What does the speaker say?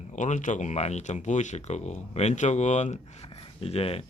오른쪽은 많이 좀 부으실 거고 왼쪽은 이제.